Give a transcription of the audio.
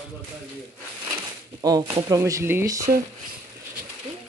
Ó, compramos lixa.